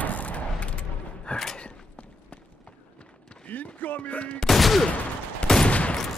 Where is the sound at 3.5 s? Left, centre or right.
Left.